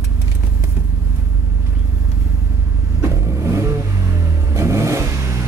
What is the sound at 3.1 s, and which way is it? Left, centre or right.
Vehicle, right.